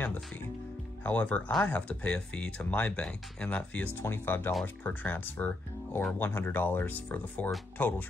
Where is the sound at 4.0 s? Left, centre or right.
Left.